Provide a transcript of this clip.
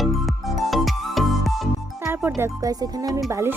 তারপর দেখো গাইস, এখানে আমি বালিশ।